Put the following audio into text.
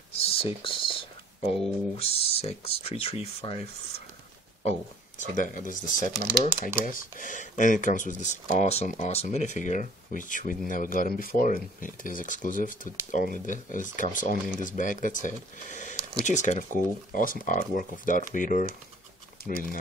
6063350. So that is the set number, I guess. And it comes with this awesome, awesome minifigure, which we never gotten before, and it is exclusive to only the. It comes only in this bag. That's it, which is kind of cool. Awesome artwork of Darth Vader, really nice.